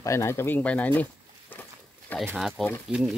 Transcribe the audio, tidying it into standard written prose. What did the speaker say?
ไปไหนจะวิ่งไปไหนนี่ ไปหาของกิน